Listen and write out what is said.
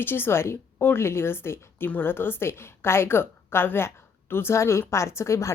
तिची स्वारी ओढलेली असते. ती म्हणत असते, काय ग काव्या, तुझं आणि पार्थचं काही भांडण?